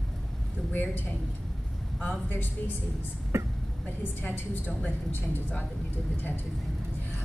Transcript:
The Weretaint of their species, but his tattoos don't let him change. It's odd that you did the tattoo thing.